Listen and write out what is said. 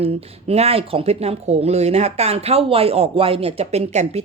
ง่ายของเพชรน้ำโขงเลยนะคะการเข้าไวออกไวเนี่ยจะเป็นแก่นพิ